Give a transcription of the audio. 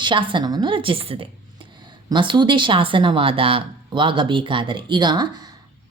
ಶಾಸನವನ್ನು ರಚಿಸ್ತದೆ. ಮಸೂದೆ ಶಾಸನವಾಗಬೇಕಾದರೆ ಈಗ.